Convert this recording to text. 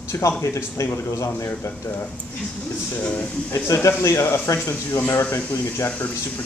Too complicated to explain what goes on there, but it's definitely a Frenchman's view of America, including a Jack Kirby super.